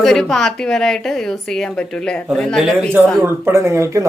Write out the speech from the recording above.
ഒരു party വെയറായിട്ട് use ചെയ്യാൻ പറ്റൂലേ? ഡെലിവറി ചാർജ് ഉൾപ്പെടെ നിങ്ങൾക്ക്.